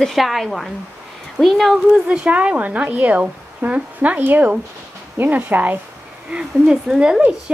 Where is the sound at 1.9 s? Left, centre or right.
Centre.